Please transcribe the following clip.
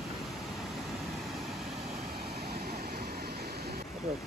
(no speech)